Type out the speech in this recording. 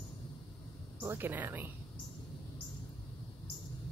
Looking at me.